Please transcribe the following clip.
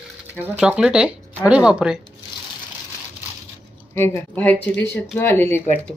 हे बघ. चॉकलेट आहे. अरे बापरे. हे का, बाहेरच्या देशात आलेले आहेत वाटतं.